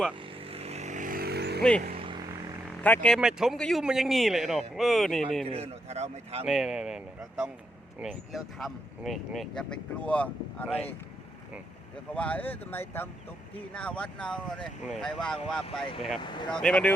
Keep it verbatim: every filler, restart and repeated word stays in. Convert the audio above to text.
อะ นี่ ถ้าแกไม่ถมก็อยู่มันอย่างงี้เลยเนาะเออนี่นี่นี่ ความเจริญถ้าเราไม่ทำ นี่นี่นี่นี่ เราต้อง นี่ คิดแล้วทำ นี่นี่ อย่าไปกลัวอะไร อืม เดี๋ยวเขาว่าเอ๊ะทำไมทำตกที่หน้าวัดหน้าอะไร นี่ ใครว่าก็ว่าไป นี่ครับ ที่เรา นี่มาดู